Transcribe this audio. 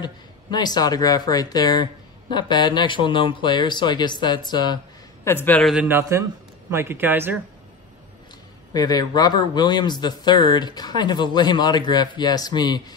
Nice autograph right there. Not bad, an actual known player, so I guess that's better than nothing. Micah Kiser. We have a Robert Williams III, kind of a lame autograph if you ask me.